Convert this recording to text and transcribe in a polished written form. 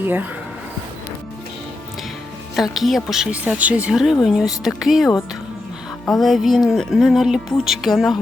Є. Так, є по 66 гривень, ось такий от, але він не на ліпучки, а на